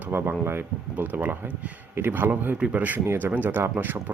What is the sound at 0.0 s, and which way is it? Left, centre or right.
Speech, right.